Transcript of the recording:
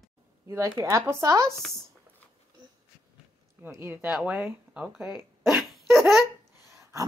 You like your applesauce? You gonna eat it that way? Okay.